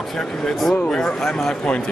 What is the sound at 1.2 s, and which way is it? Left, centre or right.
Speech, centre.